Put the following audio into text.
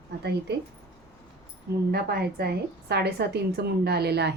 आता इथे मुंडा पाहायचा आहे. 7.5 इंच मुंडा आलेला आहे.